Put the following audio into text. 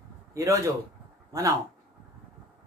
ఈరోజు మనం